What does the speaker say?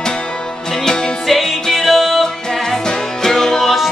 Then you can take it all back. Girl, wash.